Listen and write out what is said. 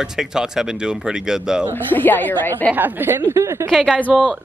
Our TikToks have been doing pretty good though. Yeah, you're right, they have been. Okay guys, well,